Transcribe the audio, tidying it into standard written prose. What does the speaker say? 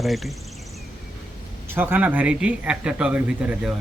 Variety. ছখানা variety একটা টবের ভিতরে দেওয়া।